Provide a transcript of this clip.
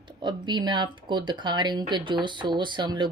तो अभी मैं आपको दिखा रही हूँ कि जो सॉस हम लोग।